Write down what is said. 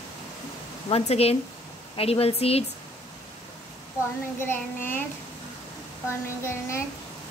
Once again, edible seeds. Pomegranate, pomegranate.